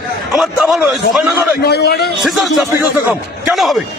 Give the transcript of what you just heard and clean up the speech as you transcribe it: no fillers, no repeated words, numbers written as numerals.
আমার তা ভালো 6 নগরে সিজন ছাব্বিশ কম কেন হবে?